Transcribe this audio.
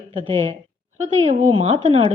ಹೃದಯವು ಮಾತನಾಡುತ್ತದೆ.